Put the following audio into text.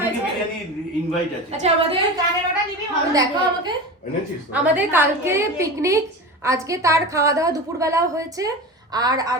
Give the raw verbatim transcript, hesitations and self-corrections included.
Biryani invite আছে। আচ্ছা, আমাদের দেখো আমাকে, এনেছিস তো? আমাদের কালকে পিকনিক, আজকে তার খাওয়া দাওয়া দুপুরবেলাও হয়েছে আর।